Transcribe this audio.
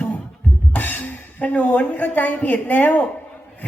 ขนุนเข้าใจผิดแล้ว